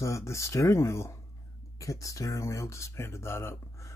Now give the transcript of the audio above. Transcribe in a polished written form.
The steering wheel, kit steering wheel, just painted that up.